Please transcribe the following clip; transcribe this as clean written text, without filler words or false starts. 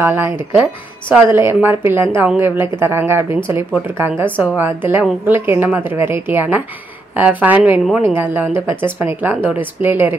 இருக்குது. ஸோ அதில் எம்ஆர்பிலேருந்து அவங்க எவ்வளோக்கு தராங்க அப்படின்னு சொல்லி போட்டிருக்காங்க. ஸோ அதில் உங்களுக்கு என்ன மாதிரி வெரைட்டியான ஃபேன் வேணுமோ நீங்கள் அதில் வந்து பர்ச்சேஸ் பண்ணிக்கலாம். இந்த டிஸ்பிளேல.